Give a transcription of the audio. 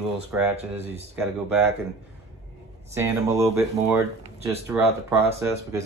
Little scratches, you just got to go back and sand them a little bit more just throughout the process because